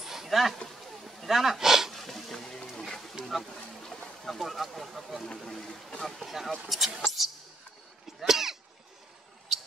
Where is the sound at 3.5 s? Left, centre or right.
Centre.